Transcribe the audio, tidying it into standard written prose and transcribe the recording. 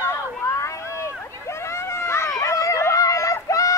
Let's get it! Let's go!